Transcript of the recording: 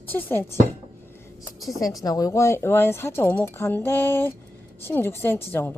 17cm. 17cm 나오고, 요 아이는 살짝 오목한데 16cm 정도.